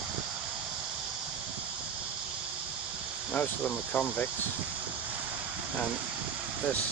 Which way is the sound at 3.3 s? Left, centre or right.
Left.